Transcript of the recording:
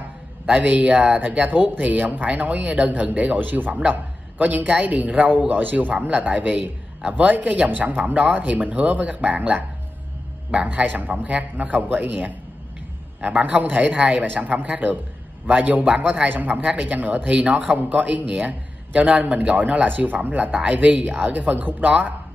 Tại vì thật ra thuốc thì không phải nói đơn thuần để gọi siêu phẩm đâu. Có những cái điền râu gọi siêu phẩm là tại vì với cái dòng sản phẩm đó thì mình hứa với các bạn là bạn thay sản phẩm khác nó không có ý nghĩa. Bạn không thể thay và sản phẩm khác được, và dù bạn có thay sản phẩm khác đi chăng nữa thì nó không có ý nghĩa. Cho nên mình gọi nó là siêu phẩm là tại vì ở cái phân khúc đó.